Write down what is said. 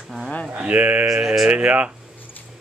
All right. Yeah.